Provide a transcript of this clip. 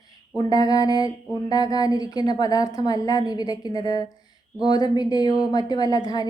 ഉണ്ടാകാനിരിക്കുന്ന പദാർത്ഥമല്ല നീ വിതയ്ക്കുന്നത്. ഗോതമ്പിന്റെയോ മറ്റു വല്ല ധാന്യ.